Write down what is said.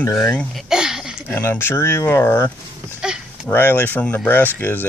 Wondering, and I'm sure you are, Rylie from Nebraska is